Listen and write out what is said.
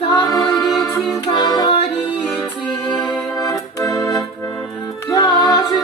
Собой речи говорите. Ляжет.